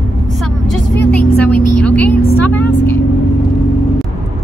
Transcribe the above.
Just a few things that we need, okay? Stop asking.